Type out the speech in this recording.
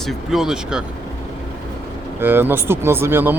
Всі в пленочках. Наступна заміна.